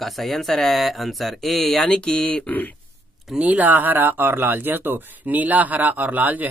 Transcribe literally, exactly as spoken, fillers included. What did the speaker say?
का सही आंसर है आंसर ए, यानी कि नीला, हरा और लाल। जी दोस्तों, नीला, हरा और लाल जो।